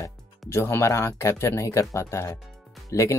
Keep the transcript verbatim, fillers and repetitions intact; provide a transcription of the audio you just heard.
जो हमारा आंख कैप्चर नहीं कर पाता है। लेकिन।